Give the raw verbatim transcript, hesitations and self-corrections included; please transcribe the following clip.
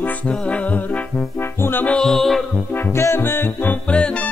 Buscar un amor que me comprenda.